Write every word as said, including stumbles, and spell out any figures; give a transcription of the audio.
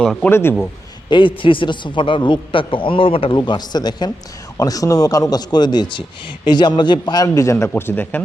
করে দিব। এই থ্রি সিটার সোফাটার লুকটা একটা অন্যরকম একটা লুক আসছে, দেখেন অনেক সুন্দরভাবে কারুকাজ করে দিয়েছি। এই যে আমরা যে পায়ের ডিজাইনটা করছি দেখেন।